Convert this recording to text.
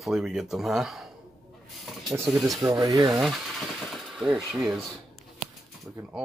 Hopefully we get them, huh? Let's look at this girl right here, huh? There she is. Looking all.